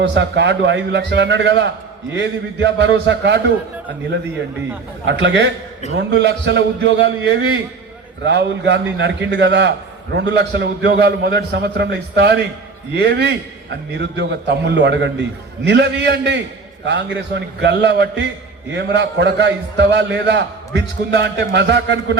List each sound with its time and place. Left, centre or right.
0.0 s a man's voice: right
5.0 s a man's voice: right